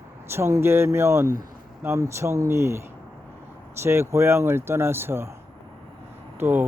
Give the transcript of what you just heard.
청계면 남청리 제 고향을 떠나서 또